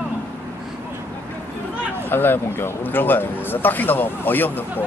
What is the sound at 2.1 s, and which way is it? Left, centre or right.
Speech, left.